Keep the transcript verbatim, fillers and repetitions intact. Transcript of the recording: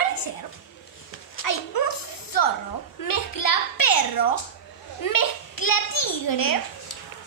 Parecer, hay un zorro mezcla perro, mezcla tigre.